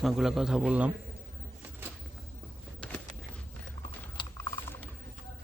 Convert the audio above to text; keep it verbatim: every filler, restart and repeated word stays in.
চশমাগুলোর কথা বললাম।